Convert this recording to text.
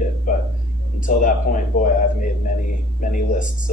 But until that point, boy, I've made many, many lists.